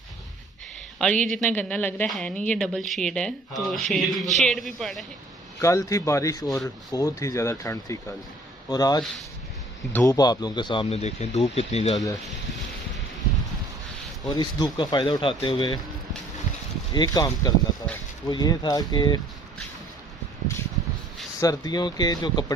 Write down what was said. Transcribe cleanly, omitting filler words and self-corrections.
और ये जितना गंदा लग रहा है नहीं, ये डबल शेड है। तो शेड भी पड़ा है। कल थी बारिश और बहुत ही ज़्यादा ठंड थी कल, और आज धूप आप लोगों के सामने देखें, धूप कितनी ज़्यादा है। और इस धूप का फ़ायदा उठाते हुए एक काम करना था, वो ये था कि सर्दियों के जो कपड़े।